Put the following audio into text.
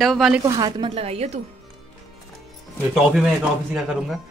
Dove वाले को हाथ मत लगाइए तू। ये टॉफी, मैं टॉफी से क्या करूंगा?